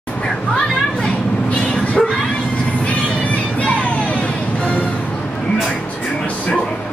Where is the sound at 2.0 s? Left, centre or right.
Centre.